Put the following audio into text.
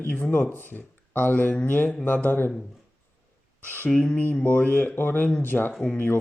I w nocy, ale nie nadaremno. Przyjmij moje orędzia, umiłowana.